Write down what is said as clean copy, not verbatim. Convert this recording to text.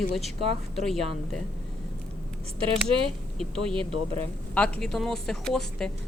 Гілочках троянди. Стриже, і то є добре. А квітоноси хости.